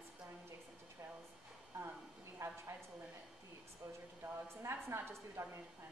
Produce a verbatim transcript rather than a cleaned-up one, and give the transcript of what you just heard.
Growing adjacent to trails. Um, we have tried to limit the exposure to dogs, and that's not just through the dog management plan.